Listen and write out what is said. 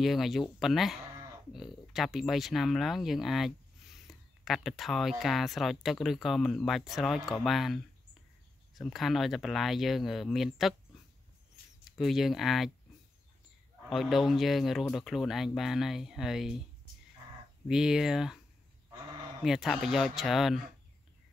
យើងអាយុប៉ុណ្ណេះចាប់ពី3ឆ្នាំឡើងយើងអាចកាត់បន្ថយការស្រោចទឹកឬក៏មិនបាច់ស្រោចក៏បានសំខាន់ឲ្យតែបន្លែយើងមានទឹកគឺយើងអាចឲ្យដូងយើងរស់ដល់ខ្លួនឯងបានហើយហើយវាមានអត្ថប្រយោជន៍ច្រើន។